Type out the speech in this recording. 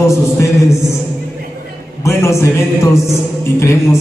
Todos ustedes buenos eventos y creemos.